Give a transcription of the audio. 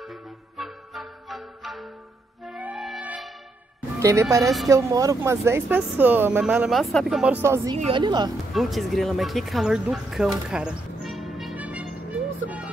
Quem vê parece que eu moro com umas 10 pessoas, mas ela sabe que eu moro sozinho e olha lá. Putz, grila, mas que calor do cão, cara. Nossa,